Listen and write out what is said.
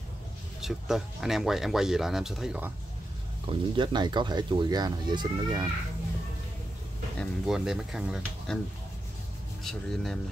Shooter. Anh em quay, em quay về lại anh em sẽ thấy rõ. Còn những vết này có thể chùi ra nè, vệ sinh nó ra nè. Em quên đem cái khăn lên, em sorry anh em.